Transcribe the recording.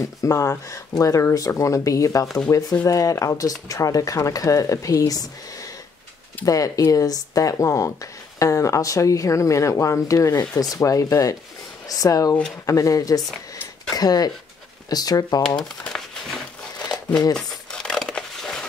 My letters are going to be about the width of that. I'll just try to kind of cut a piece that is that long. I'll show you here in a minute why I'm doing it this way, but so I'm going to just cut a strip off. I mean, it's